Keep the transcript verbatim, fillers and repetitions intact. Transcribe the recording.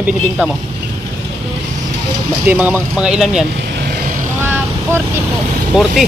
Binibinta mo? Di, mga, mga, mga ilan yan? Mga forty po. forty.